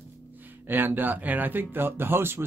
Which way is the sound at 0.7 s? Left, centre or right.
Right.